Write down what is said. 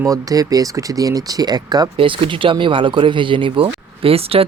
মধ্যে পেঁয়াজ কুচি দিয়ে নিচ্ছি 1 কাপ। পেঁয়াজ কুচিটা আমি ভালো করে ভেজে নিব। পেঁয়াজটা।